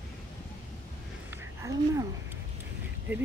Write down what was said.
I don't know. Maybe.